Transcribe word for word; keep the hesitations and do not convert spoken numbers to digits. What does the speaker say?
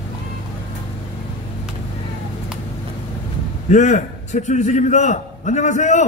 예, 최춘식입니다. 안녕하세요.